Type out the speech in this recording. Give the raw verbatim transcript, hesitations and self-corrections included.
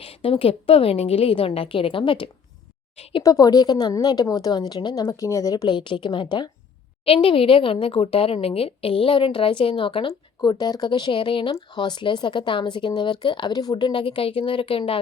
നമുക്ക് എപ്പോൾ വേണമെങ്കിലും ഇത് ഉണ്ടാക്കിയെടുക്കാൻ പറ്റും. ഇപ്പോൾ പൊടിയൊക്കെ നന്നായിട്ട് മൂത്ത് വന്നിട്ടുണ്ട്. നമുക്കിനി അതൊരു പ്ലേറ്റിലേക്ക് മാറ്റാം. എന്റെ വീഡിയോ കാണുന്ന കൂട്ടുകാരുണ്ടെങ്കിൽ എല്ലാവരും ട്രൈ ചെയ്ത് നോക്കണം. കൂട്ടുകാർക്കൊക്കെ ഷെയർ ചെയ്യണം. ഹോസ്റ്റലേഴ്സൊക്കെ താമസിക്കുന്നവർക്ക്, അവർ ഫുഡ് ഉണ്ടാക്കി കഴിക്കുന്നവരൊക്കെ ഉണ്ടാകും.